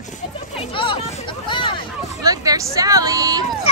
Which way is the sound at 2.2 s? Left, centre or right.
Centre.